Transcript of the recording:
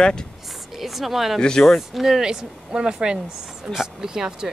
It's not mine. Is this yours? No, no, no, it's one of my friends. I'm just looking after it.